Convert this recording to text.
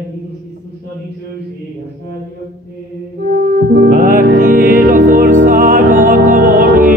Jézus Krisztusra dicsőséges eljöttél. Mert tiéd az ország, a hatalom.